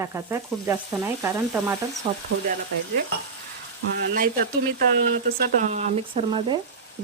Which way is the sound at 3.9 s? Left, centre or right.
Right.